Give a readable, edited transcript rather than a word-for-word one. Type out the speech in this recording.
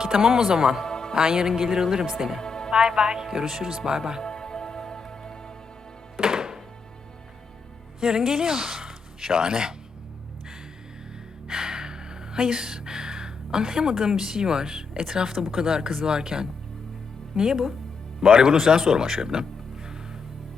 Ki tamam o zaman. Ben yarın gelir alırım seni. Bay bay. Görüşürüz, bay bay. Yarın geliyor. Şahane. Hayır, anlayamadığım bir şey var. Etrafta bu kadar kız varken. Niye bu? Bari bunu sen sorma Şebnem.